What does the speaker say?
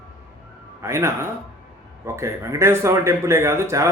ఆయన ఒక వెంకటేశ్వర స్వామి టెంపులే కాదు, చాలా.